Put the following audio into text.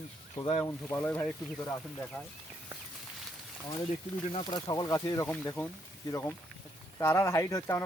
সোজা এমন ঝোপালোয় ভাই, একটু ভিতরে আসেন দেখায়। আমাদের একটু দুটো না, প্রায় সকল গাছে এরকম দেখুন কীরকম চারার হাইট হচ্ছে আমরা।